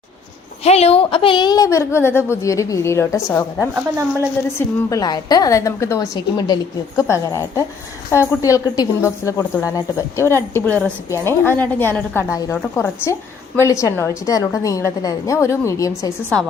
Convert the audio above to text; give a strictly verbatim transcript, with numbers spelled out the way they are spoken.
Hello, അപ്പോൾ എല്ലാവർക്കും ഇന്നത്തെ പുതിയൊരു വീഡിയോയിലോട്ട് സ്വാഗതം. അപ്പോൾ നമ്മളിന്നൊരു സിമ്പിളായിട്ട്, അതായത് നമുക്ക് ദോശയ്ക്കും ഇഡലിക്കും ഒക്കെ പകരമായിട്ട് കുട്ടികൾക്ക് ടിഫിൻ ബോക്സിൽ കൊടുത്തുവിടാനായിട്ട് പറ്റിയ ഒരു അടിപൊളി റെസിപ്പിയാണ്. അതിനായിട്ട് ഞാനൊരു കടായിലോട്ട് കുറച്ച് വെളിച്ചെണ്ണ ഒഴിച്ചിട്ട് അതിലോട്ട് നീളത്തിലരിഞ്ഞ ഒരു മീഡിയം സൈസ് സവാള.